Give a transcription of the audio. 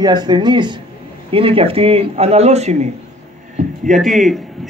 Οι ασθενείς είναι και αυτοί αναλώσιμοι. Γιατί